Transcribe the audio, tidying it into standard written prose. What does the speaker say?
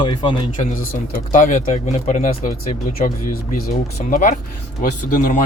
Айфона нічого не засунути. Octavia, так як вони перенесли оцей блочок з USB з AUX наверх, ось сюди нормально.